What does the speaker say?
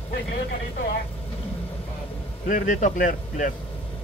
Uy, clear ka dito ha. Clear dito, clear, clear.